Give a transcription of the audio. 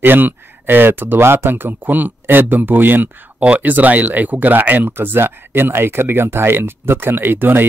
In 70,000 ee bambooyin oo Israel ay ku garaaceen Gaza in ay ka dhigan tahay in dadkan ay doonayaan.